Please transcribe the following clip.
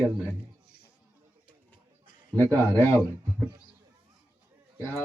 નહીં, નકા હારે આવે. કે.